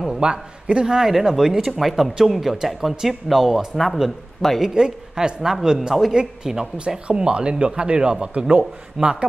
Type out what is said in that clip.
Của các bạn. Cái thứ hai đấy là với những chiếc máy tầm trung kiểu chạy con chip đầu Snapdragon 7XX hay Snapdragon 6XX thì nó cũng sẽ không mở lên được HDR vào cực độ mà các.